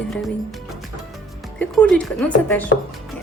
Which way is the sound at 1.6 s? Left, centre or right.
Centre.